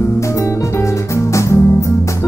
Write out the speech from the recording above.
(no speech)